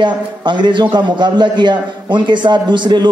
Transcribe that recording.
अंग्रेजों का मुकाबला किया, उनके साथ दूसरे लोग।